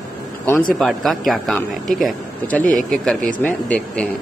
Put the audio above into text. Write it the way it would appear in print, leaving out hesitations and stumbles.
कौन से पार्ट का क्या काम है, ठीक है। तो चलिए एक एक करके इसमें देखते हैं।